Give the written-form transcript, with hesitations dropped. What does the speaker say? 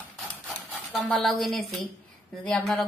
লম্বা লাউ এনেছি, যদি আপনারা।